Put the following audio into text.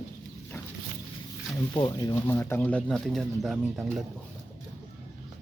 Ayun po, yung mga tanglad natin dyan, ang daming tanglad. Oh.